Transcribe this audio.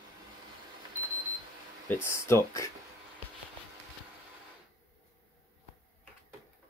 It's stuck.